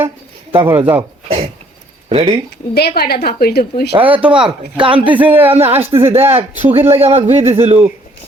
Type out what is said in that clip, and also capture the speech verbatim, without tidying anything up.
তারপরে যাও, রেডি? দে কয়টা ধাকুই তো পুষ। আরে তোমার কান্তিছে রে, আমি আসতেছি, দেখ সুখের লাগে আমাকে বিয়ে দিছিল।